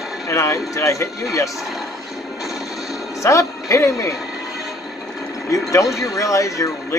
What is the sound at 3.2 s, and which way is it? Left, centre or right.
Speech, left.